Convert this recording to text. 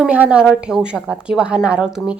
तुम्ही हा नारळ ठेवू शकतात किंवा हा नारळ तुम्ही.